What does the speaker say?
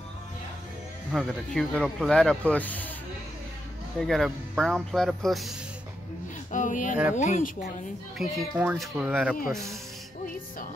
Look at the cute little platypus. They got a brown platypus. Oh yeah, and an orange one. Pinky orange platypus. Yeah. Oh, he's soft.